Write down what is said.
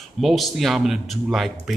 Mostly I'm going to do like